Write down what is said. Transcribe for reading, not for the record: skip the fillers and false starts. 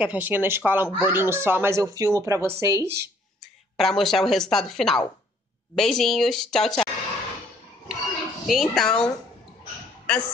É festinha na escola, um bolinho só, mas eu filmo pra vocês, pra mostrar o resultado final. Beijinhos, tchau, tchau. Então,